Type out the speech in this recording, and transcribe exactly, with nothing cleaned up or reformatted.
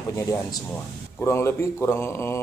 Penyediaan semua. Kurang lebih kurang.